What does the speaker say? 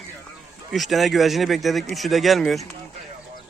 3 tane güvercini bekledik. Üçü de gelmiyor.